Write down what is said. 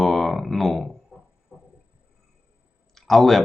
Ну, але.